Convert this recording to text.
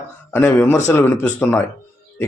అనే విమర్శలు వినిపిస్తున్నాయి.